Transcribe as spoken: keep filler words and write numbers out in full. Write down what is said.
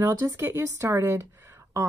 And I'll just get you started.